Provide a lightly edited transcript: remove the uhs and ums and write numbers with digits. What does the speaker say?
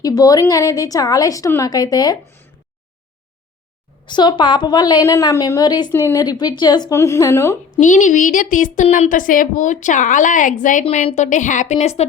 ఈ బోరింగ్ అనేది చాలా ఇష్టం నాకైతే. సో పాప వల్ల అయినా నా మెమరీస్ నేను రిపీట్ చేసుకుంటున్నాను. నేను ఈ వీడియో తీస్తున్నంతసేపు చాలా ఎగ్జైట్మెంట్ తోటి, హ్యాపీనెస్ తోటి.